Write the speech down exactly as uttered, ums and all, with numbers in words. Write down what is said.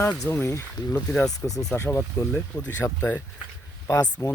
জমি লতিরাজ কচু চাষাবাদ করলে প্রতি সপ্তাহে পাঁচ মণ।